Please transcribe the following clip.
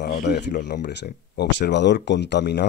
La hora de decir los nombres, ¿eh? Observador contaminado.